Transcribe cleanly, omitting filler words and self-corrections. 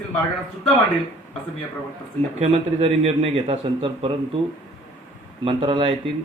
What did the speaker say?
मार्गाने सुद्धा मांडेल असं मी या प्रसंगी. मुख्यमंत्री जरी निर्णय घेत असेल तर परंतु मंत्रालयातील.